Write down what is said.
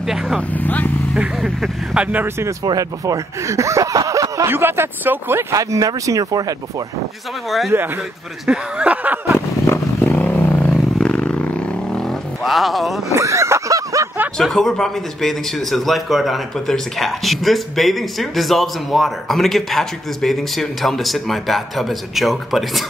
Down. I've never seen his forehead before. You got that so quick? I've never seen your forehead before. You saw my forehead? Yeah. Delete the footage now. Wow. So Cobra brought me this bathing suit that says lifeguard on it, but there's a catch. This bathing suit dissolves in water. I'm going to give Patrick this bathing suit and tell him to sit in my bathtub as a joke, but it's